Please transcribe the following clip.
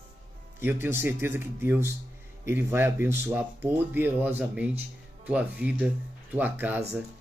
E eu tenho certeza que Deus, Ele vai abençoar poderosamente tua vida, tua casa.